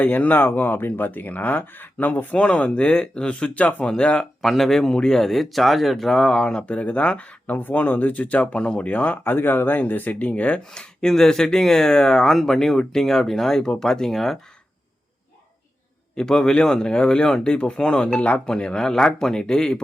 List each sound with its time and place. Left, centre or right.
0.0 s speech: left
2.4 s speech: left
4.4 s speech: centre; by 9.1 s left
9.2 s speech: left
10.2 s speech: left
10.7 s speech: centre
16.1 s speech: centre